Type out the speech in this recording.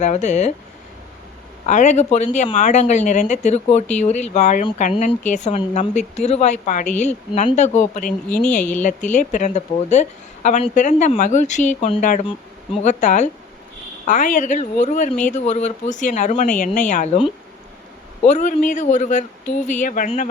அதாவது அழகு பொருந்திய மாடங்கள் நிறைந்த திருக்கோட்டியூரில் வாழும் கண்ணன் கேசவன் நம்பி திருவாய்ப்பாடியில் நந்தகோபரின் இனிய இல்லத்திலே பிறந்தபோது அவன் பிறந்த மகிழ்ச்சியை கொண்டாடும் முகத்தால் ஆயர்கள் ஒருவர் மீது ஒருவர் பூசிய நறுமண எண்ணெயாலும் ஒருவர் மீது ஒருவர் தூவிய வண்ண